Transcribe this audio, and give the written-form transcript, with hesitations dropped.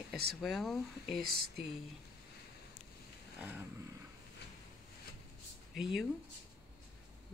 As well is the view.